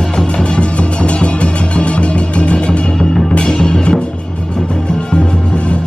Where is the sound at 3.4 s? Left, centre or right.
Left.